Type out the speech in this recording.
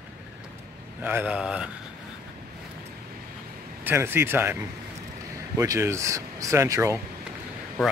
At Tennessee time, which is central. We're